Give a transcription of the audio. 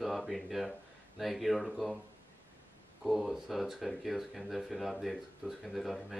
तो आप india nike.com को सर्च करके उसके अंदर फिर आप देख सकते हो, उसके अंदर काफ़ी।